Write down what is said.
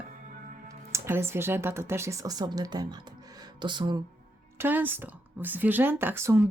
Ale zwierzęta to też jest osobny temat. To są często w zwierzętach są